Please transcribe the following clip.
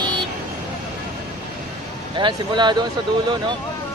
Ayan, simula doon sa dulo, no?